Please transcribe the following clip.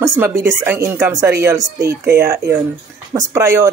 Mas mabilis ang income sa real estate. Kaya yun, mas priority.